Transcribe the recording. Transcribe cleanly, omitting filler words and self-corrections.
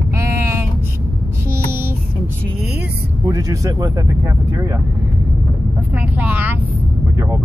And cheese. And cheese. Who did you sit with at the cafeteria? With my class. With your whole